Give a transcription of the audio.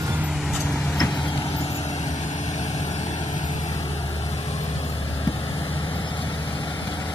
(no speech)